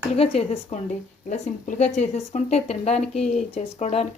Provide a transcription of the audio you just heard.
సింపుల్గా చేసేసుకోండి. ఇలా సింపుల్గా చేసేసుకుంటే తినడానికి చేసుకోవడానికి.